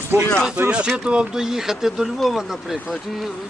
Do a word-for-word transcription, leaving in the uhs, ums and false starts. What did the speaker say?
Хтось розчитував доїхати до Львова, наприклад, і